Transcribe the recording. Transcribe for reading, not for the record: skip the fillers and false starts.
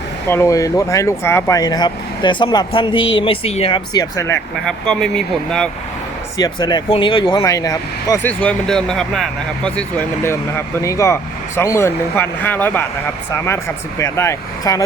ก็เลยลดให้ลูกค้าไปนะครับ แต่สำหรับท่านที่ไม่ซีนะครับ เสียบใส่ rack นะครับ ก็ไม่มีผลนะครับ เสียบใส่ rack พวกนี้ก็อยู่ข้างในนะครับ ก็สวยๆเหมือนเดิมนะครับหน้านะครับ ก็สวยๆเหมือนเดิมนะครับ ตัวนี้ก็ 21,500 บาทนะครับ สามารถขับ 18 ได้ค่า